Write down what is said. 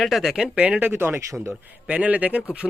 প্যানেলটা দেখেন, প্যানেলটা কিন্তু অনেক সুন্দর। প্যানেলে দেখেন খুব সুন্দর।